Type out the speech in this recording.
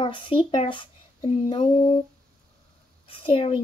Seatbelts, but no steering.